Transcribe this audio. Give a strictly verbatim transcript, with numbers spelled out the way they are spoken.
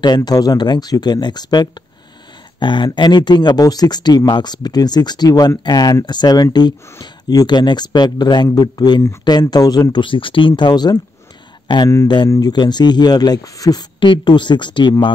ten thousand ranks you can expect. And anything above sixty marks, between sixty-one and seventy, you can expect rank between ten thousand to sixteen thousand. And then you can see here like fifty to sixty marks.